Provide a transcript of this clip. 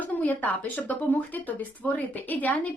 Кожному етапі, щоб допомогти тобі створити ідеальний.